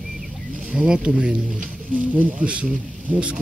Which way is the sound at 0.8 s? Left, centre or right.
Right.